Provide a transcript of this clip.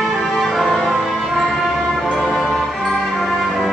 (no speech)